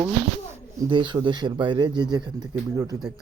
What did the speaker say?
দেশ ও দেশের বাইরে যে যেখান থেকে ভিডিওটি দেখতে।